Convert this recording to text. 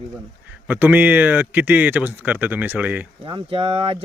मग तुम्ही किती याच्यापासून करताय तुम्ही सगळे? आमच्या.